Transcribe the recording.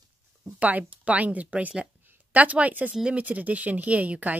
by buying this bracelet. That's why it says limited edition here, you guys.